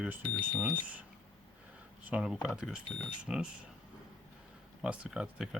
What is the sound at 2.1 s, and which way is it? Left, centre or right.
Speech, centre.